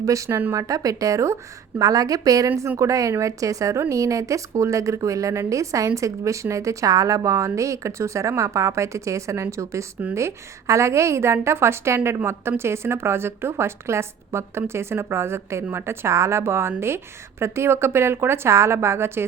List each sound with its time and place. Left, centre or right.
0.0 s a woman's voice: right
1.8 s a woman's voice: right